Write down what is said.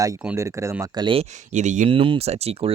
ஆகி கொண்டிருக்கிறது மக்களே. இது இன்னும் சர்ச்சைக்குள்ள.